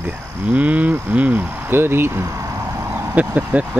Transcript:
Good eating.